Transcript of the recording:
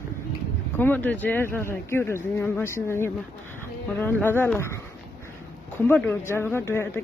གོམ་པ་འགྲོ་རྗེས་ར་ར་སྐྱིད་རུ་ཟིན་ཡང་མ་ཤི་ན་ཉི་མ་ང་རང་ལ་དྭགས་ལ་གོམ་པ་འགྲོ་མཇལ་ཁ་འགྲོ་ཡ་ད།